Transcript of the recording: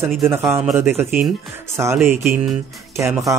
නිදන කාමර දෙකකින්, සාලයකින්, කෑම.